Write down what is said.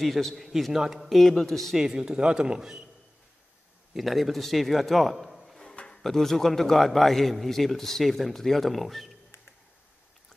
Jesus, he's not able to save you to the uttermost. He's not able to save you at all. But those who come to God by him, he's able to save them to the uttermost.